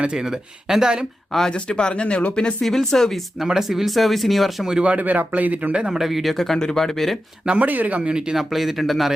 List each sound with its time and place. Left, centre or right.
0.7 s speech: centre
1.5 s speech: left
2.6 s speech: centre
3.4 s speech: centre
4.8 s speech: right
5.7 s a man's voice: right
6.0 s speech: centre
6.3 s speech: centre
7.4 s speech: right
7.7 s speech: right
8.4 s speech: centre